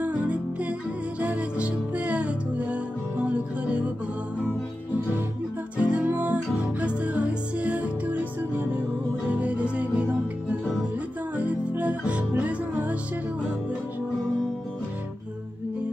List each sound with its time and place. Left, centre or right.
0.0 s music: centre
5.8 s music: centre
11.3 s music: centre